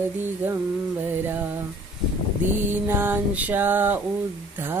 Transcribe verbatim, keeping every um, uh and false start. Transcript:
दिगंबरा दीनांशा उद्धार.